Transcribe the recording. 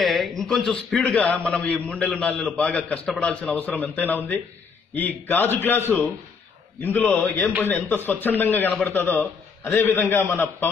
ఇంకొంచెం స్పీడ్గా మనం ఈ 3 నెలలు 4 నెలలు బాగా కష్టపడాల్సిన అవసరం ఎంతైనా ఉంది. ఈ గాజు గ్లాసు ఇందులో ఏం పోసినా ఎంత స్వచ్ఛందంగా కనబడుతుందో అదే విధంగా మన.